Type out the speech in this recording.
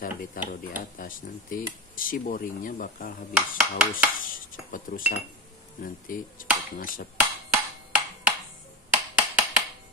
Ditaruh di atas nanti si boringnya bakal habis haus, cepat rusak, nanti cepat ngasep.